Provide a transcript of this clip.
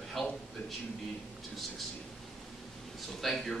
Help that you need to succeed. So thank you.